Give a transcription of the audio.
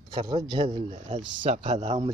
تخرج هذا الساق هذا، هم.